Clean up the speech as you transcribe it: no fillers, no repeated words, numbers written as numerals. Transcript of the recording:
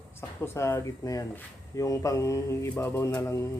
Sakto sa gitna yan. Yung pang ibabaw na lang.